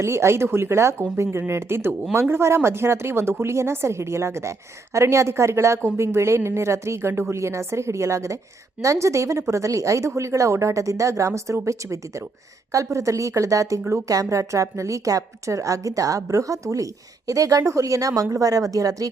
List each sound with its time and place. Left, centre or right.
0.0 s a woman's voice: right